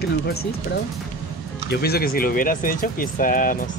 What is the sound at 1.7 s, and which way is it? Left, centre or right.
Speech, centre.